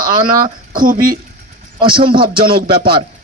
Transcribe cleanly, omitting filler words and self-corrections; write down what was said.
আনা খুবই অসম্ভবজনক ব্যাপার।